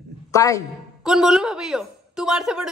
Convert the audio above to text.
काई? कोन बोलूं मैं भैया, तू मार से बड़ो।